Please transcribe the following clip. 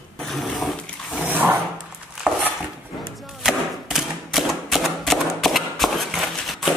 (no speech)